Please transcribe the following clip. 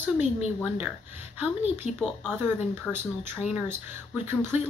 Also made me wonder how many people other than personal trainers would completely